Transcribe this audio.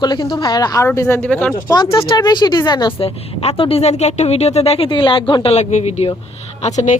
করলে কিন্তু ভাইয়ারা আরো ডিজাইন দিবে, কারণ 50টার বেশি ডিজাইন আছে। এত ডিজাইন কি একটা ভিডিওতে দেখাইতে গেলে 1 ঘন্টা লাগবে ভিডিও। আচ্ছা, নেক্সট।